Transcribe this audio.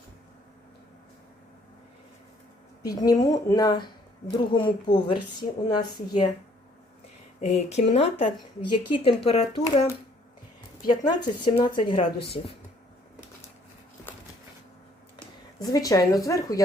Підніму на другому поверсі. У нас є кімната, в якій температура 15-17 градусів. Звичайно, зверху я